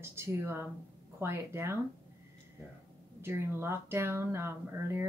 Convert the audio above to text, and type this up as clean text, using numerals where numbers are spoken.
To quiet down. Yeah. During lockdown earlier.